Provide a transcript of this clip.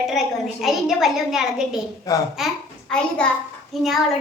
അതിൽ എന്റെ പല്ലൊന്ന് ഇളകണ്ടേ. അതിലിതാ ഞാൻ അവളോട്.